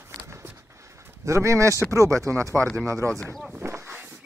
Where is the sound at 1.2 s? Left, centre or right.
Right.